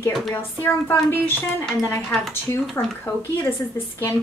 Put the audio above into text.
Get Real Serum Foundation, and then I have two from Kokie. This is the Skin